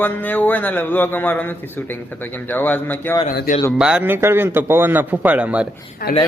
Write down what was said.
પવન ને એવું હોય ને એટલે વ્લોગ અમારો નથી શૂટિંગ થતો, કેમ કે અવાજમાં કેવા ને અત્યારે તો બહાર નીકળવી ને તો પવનના ફૂફાડા મારે એટલે.